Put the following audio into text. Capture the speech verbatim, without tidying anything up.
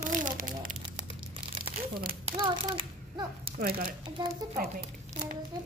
Let me open it. Hold on. No, it's not. No. Oh, I got it. It's a zipper. I think. It has a zipper.